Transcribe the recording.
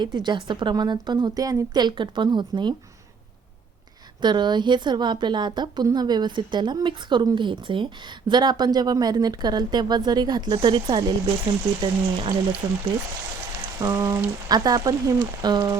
ती जास्त प्रमाणात पण होते आणि तेलकट पण होत नाही. तर हे सर्व आपल्याला आता पुन्हा व्यवस्थित त्याला मिक्स करून घ्यायचं आहे. जर आपण जेव्हा मॅरिनेट कराल तेव्हा जरी घातलं तरी चालेल बेसन पीठ आणि आलं लसूण पेस्ट. आता आपण हे